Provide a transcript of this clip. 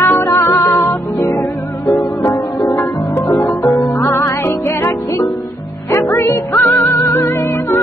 Out of you. I get a kick every time.